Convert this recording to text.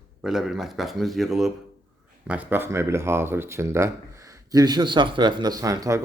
Belə bir mətbəximiz yığılıb. Mətbəx mebeli hazır içində. Girişin sağ tərəfində sanitar.